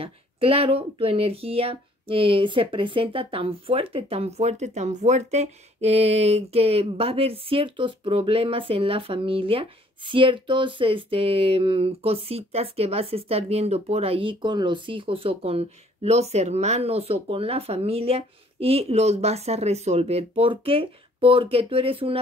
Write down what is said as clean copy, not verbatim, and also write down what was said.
Claro, tu energía se presenta tan fuerte, tan fuerte, tan fuerte, que va a haber ciertos problemas en la familia, ciertos cositas que vas a estar viendo por ahí con los hijos o con los hermanos o con la familia y los vas a resolver. ¿Por qué? Porque tú eres una